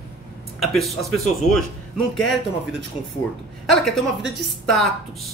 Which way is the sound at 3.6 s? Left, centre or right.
Centre.